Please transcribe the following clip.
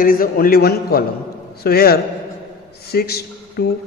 There is only one column. So here 6 2.